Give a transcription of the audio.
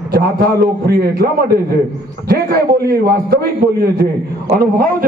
જાથા લોકપ્રિય એટલા માટે છે, જે કઈ બોલીએ વાસ્તવિક બોલીએ છીએ, અનુભવ.